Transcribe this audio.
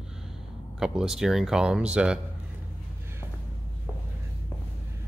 A couple of steering columns.